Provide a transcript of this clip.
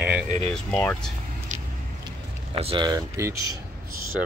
And it is marked as an H7.